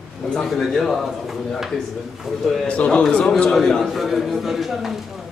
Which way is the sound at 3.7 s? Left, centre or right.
Centre.